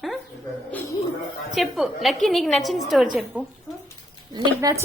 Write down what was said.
చెప్పు లక్కీ, నీకు నచ్చిన స్టోరీ చెప్పు. నీకు నచ్చిన.